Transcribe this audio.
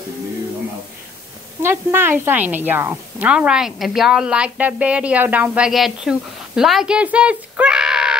No, I'm out. That's nice, ain't it, y'all? All right. If y'all like the video, don't forget to like and subscribe.